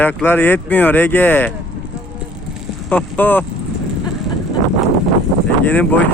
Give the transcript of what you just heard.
Ayaklar yetmiyor Ege. Ege'nin boyu.